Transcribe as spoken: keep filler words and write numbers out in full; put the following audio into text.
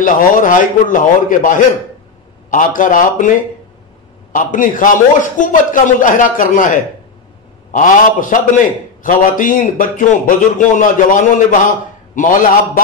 Lahore high court Lahore के बाहर आकर आपने अपनी खामोश कुव्वत का मुजाहिरा करना है। आप सब ने, ख़वातीन, बच्चों, बुजुर्गों, नौजवानों ने वहां मौला।